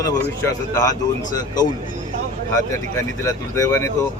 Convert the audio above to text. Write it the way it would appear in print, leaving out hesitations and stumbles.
भविष्य असं 10-2चं कौल हा त्या ठिकाणी दिला. दुर्दैवाने तो.